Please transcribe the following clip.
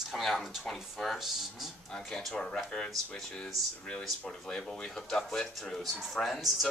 It's coming out on the 21st. On Cantora Records, which is a really supportive label we hooked up with through some friends. It's